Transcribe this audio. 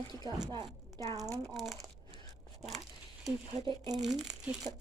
You got that down all flat. You put it in, you put